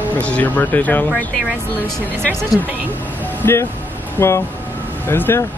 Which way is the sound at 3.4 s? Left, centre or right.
Left.